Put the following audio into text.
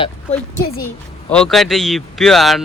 ഓക്കായിട്ട് ഇപ്പി.